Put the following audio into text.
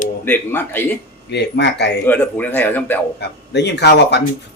เลขมาไกล เลขมาไกล เออถ้าผูกในไทยเขาต้องไปเอา ครับ ได้ยินข่าวว่าฝัน